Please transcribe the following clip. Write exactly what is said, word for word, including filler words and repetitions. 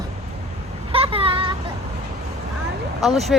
Alışveriş.